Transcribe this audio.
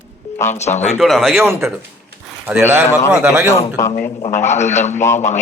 అవును స్వామి. బయటోడు అలాగే ఉంటాడు. అది ఎలా మతం అది అలాగే ఉంటుంది. స్వామి, మన హిందూ ధర్మం మన.